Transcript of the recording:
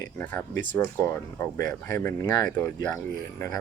นะครับ วิศวกรออกแบบให้มันง่ายต่ออย่างอื่นนะครับ